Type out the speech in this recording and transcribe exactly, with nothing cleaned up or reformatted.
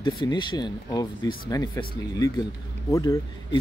Definition of this manifestly illegal order is.